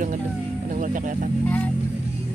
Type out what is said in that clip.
Udah nggak kelihatan.